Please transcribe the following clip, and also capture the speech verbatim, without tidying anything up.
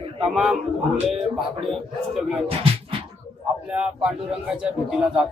तमाम भोळे भाबडे भक्तगण आपल्या पांडुरंगाच्या भेटीला जात.